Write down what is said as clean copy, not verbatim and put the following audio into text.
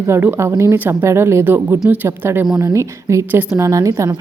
గాడు అవనిని చంపాడో లేదో good news చెప్తాడేమోనని wait చేస్తున్నానని తన.